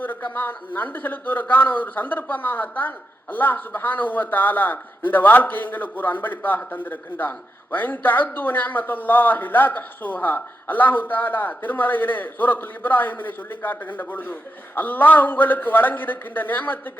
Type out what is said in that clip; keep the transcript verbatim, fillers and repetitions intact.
நன்றி செலுத்துவதற்கான ஒரு சந்தர்ப்பமாகத்தான் அல்லாஹ் சுப்ஹானஹு வ தஆலா இந்த வாழ்க்கை எங்களுக்கு ஒரு அன்பளிப்பாக தந்திருக்கின்றான். வஇன் தஅத்து நிஅமத்தல்லாஹி லா தஹ்ஸூஹா. அல்லாஹ் தஆலா திருமறையிலே சூரத்துல் இப்ராஹிமிலே சொல்லி காட்டுகின்ற பொழுது, அல்லாஹ் உங்களுக்கு வழங்கியிருக்கின்ற நிஅமத்துக்கு.